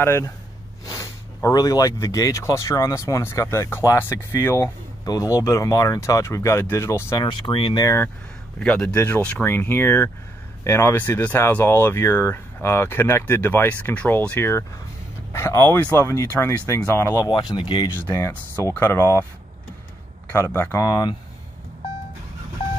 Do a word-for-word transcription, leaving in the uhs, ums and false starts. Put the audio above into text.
Added. I really like the gauge cluster on this one. It's got that classic feel, but with a little bit of a modern touch. We've got a digital center screen there. We've got the digital screen here. And obviously this has all of your uh, connected device controls here. I always love when you turn these things on. I love watching the gauges dance. So we'll cut it off, cut it back on.